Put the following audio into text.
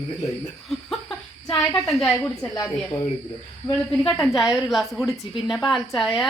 ചായ കട്ടൻ ചായ കുടിച്ചല്ലോ ആദ്യം. വെളുപ്പിന് കട്ടൻ ചായ ഒരു ഗ്ലാസ് കുടിച്ച്, പിന്നെ പാൽ ചായ.